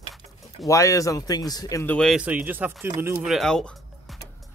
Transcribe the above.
Wires and things in the way, so you just have to maneuver it out.